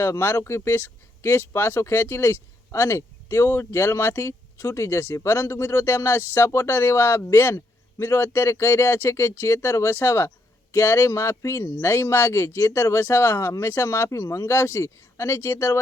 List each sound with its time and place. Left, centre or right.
0.0 s speech: left